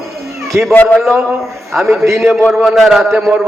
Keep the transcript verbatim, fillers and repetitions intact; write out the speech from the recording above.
কি বললো? আমি দিনে মরবো না, রাতে মরবো।